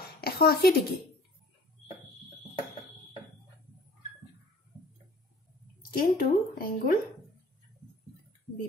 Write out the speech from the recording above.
180 degree. কিন্তু angle.